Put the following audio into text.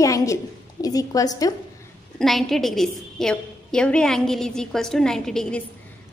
Angle is equals to 90 degrees. Every angle is equals to 90 degrees.